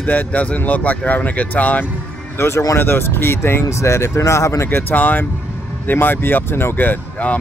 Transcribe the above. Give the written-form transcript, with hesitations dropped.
That doesn't look like they're having a good time. Those are one of those key things that if they're not having a good time, they might be up to no good.